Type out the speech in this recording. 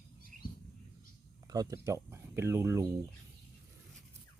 เขาจะเจาะเป็นรูๆ